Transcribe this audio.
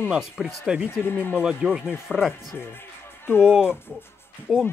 Нас представителями молодежной фракции, то он.